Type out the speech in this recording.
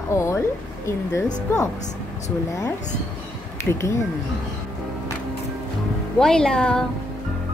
All in this box. So let's begin. Voila!